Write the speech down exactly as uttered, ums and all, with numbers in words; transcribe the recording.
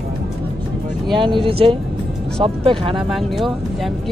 यहाँनिर चाहिँ सबै खाना माग्ने हो। त्यहाँ।